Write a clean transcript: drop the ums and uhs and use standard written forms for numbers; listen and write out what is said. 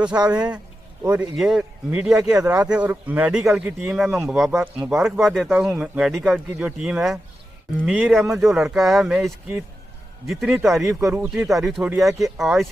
साहब हैं और ये मीडिया के हजरात हैं और मेडिकल की टीम है। मैं मुबारकबाद देता हूँ मेडिकल की जो टीम है। मीर अहमद जो लड़का है, मैं इसकी जितनी तारीफ़ करूँ उतनी तारीफ़ थोड़ी है कि आज।